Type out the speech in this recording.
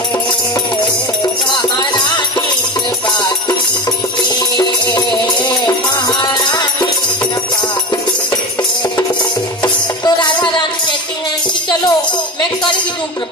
महारानी कृपा कीजिए, महारानी कृपा कीजिए। तो राधा रानी कहती हैं कि चलो मैं कर भी दूं।